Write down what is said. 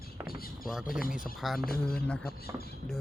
ขวาก็จะมีสะพานเดินนะครับ